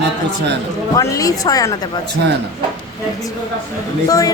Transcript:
মাত্র 6 আনা। অনলি 6 আনাতে পাচ্ছেন। 6 আনা। তো।